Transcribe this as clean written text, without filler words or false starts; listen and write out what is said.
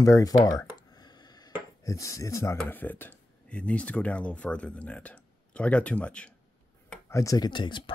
Very far. It's not going to fit. It needs to go down a little further than that. So I got too much. I'd say it takes